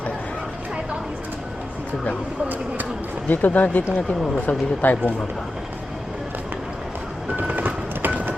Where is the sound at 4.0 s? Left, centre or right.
Centre.